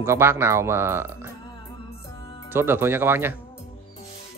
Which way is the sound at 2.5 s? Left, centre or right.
Centre.